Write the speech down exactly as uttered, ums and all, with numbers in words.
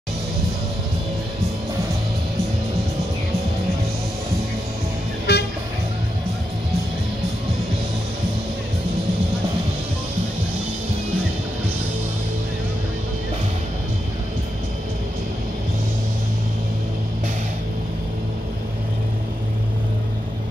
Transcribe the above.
(no speech)